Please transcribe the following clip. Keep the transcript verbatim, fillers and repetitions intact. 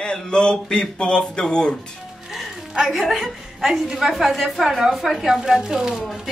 Hello, people of the world. Agora a gente vai fazer farofa, que é um prato.